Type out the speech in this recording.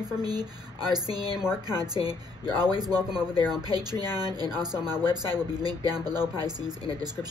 For me or seeing more content, you're always welcome over there on Patreon, and also my website will be linked down below, Pisces, in the description.